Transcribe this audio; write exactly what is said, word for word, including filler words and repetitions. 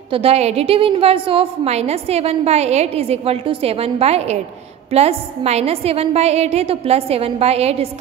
तो the additive inverse of minus seven by eight is equal to seven by eight plus minus seven by eight है तो plus seven by eight इसका।